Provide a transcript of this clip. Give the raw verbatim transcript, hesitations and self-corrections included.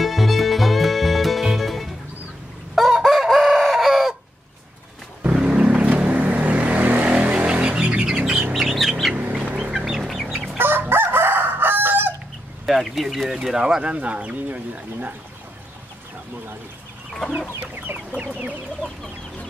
Ya, dia dia dirawat kan, nah ini jinak-jinak. Tak mau lari.